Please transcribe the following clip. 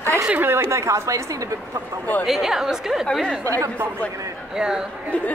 I actually really like that cosplay. I just need to put bubble. Yeah, it was good. I was just like, I just like it. Yeah.